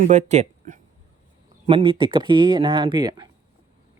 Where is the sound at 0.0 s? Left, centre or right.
Right.